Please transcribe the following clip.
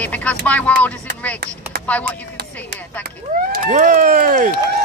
Because my world is enriched by what you can see here. Thank you. Yay!